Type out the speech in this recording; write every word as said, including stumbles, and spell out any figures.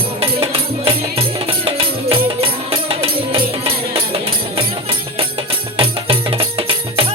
(no speech)